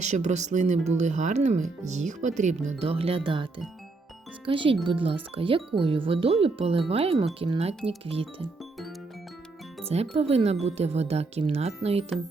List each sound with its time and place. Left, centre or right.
0.0 s speech: right
10.2 s speech: right